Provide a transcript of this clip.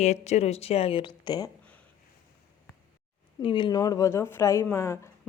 ಹೆಚ್ಚು ರುಚಿಯಾಗಿರುತ್ತೆ. ನೀವಿಲ್ಲಿ ನೋಡ್ಬೋದು, ಫ್ರೈ.